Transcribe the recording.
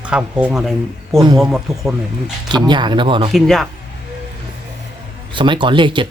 ข้ามโค้งอะไรปวดหัวหมดทุกคนเลยมัน กินยากนะพ่อเนาะ กินยาก สมัยก่อนเลข